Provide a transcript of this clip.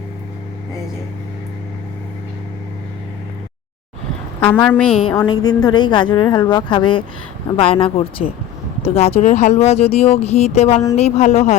এই যে আমার মেয়ে অনেক দিন ধরেই গাজরের হালুয়া খাবে বায়না করছে। তো গাজরের হালুয়া যদিও ঘিতে বানালেই ভালো হয়।